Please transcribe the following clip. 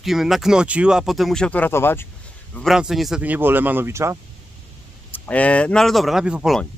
Naknocił, a potem musiał to ratować. W bramce niestety nie było Lemanowicza. No ale dobra, najpierw o Polonii.